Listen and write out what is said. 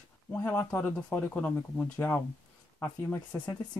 Um relatório do Fórum Econômico Mundial afirma que 65